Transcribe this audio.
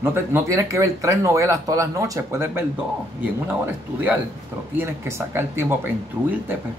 No tienes que ver tres novelas todas las noches, puedes ver dos y en una hora estudiar, pero tienes que sacar tiempo para instruirte, para